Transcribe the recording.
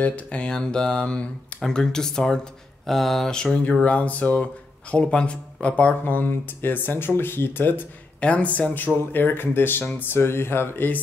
And I'm going to start showing you around. So whole apartment is central heated and central air conditioned, so you have AC